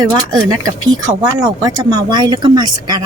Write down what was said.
ว่านัดกับพี่เขาว่าเราก็จะมาไหว้แล้วก็มาสักการะ